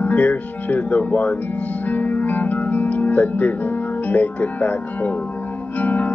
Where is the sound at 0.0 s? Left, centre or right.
Left.